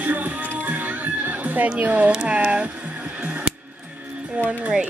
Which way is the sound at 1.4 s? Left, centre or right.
Right.